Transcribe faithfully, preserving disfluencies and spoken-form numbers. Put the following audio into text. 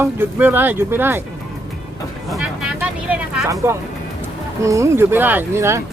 หยุดไม่ได้ หยุดไม่ได้ น้ำน้ำด้านนี้เลยนะคะ สามกล้อง อืมหยุดไม่ได้นี่นะ